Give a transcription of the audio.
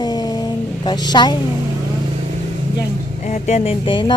Có sai. Tiền đến tế nó.